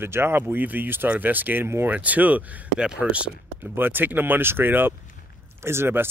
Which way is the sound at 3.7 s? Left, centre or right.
Right.